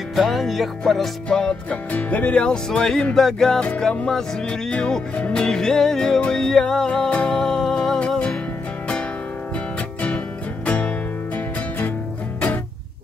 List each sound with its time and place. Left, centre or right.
0.1 s music: centre
1.9 s music: left
3.6 s music: centre
10.0 s music: centre